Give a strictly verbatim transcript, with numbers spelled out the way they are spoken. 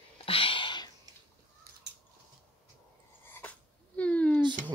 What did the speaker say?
Mm.